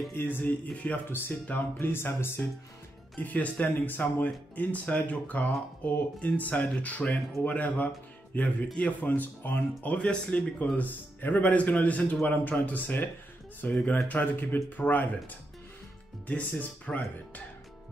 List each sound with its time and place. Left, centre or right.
0.1 s speech: left
3.2 s speech: left
9.9 s speech: centre
16.3 s speech: left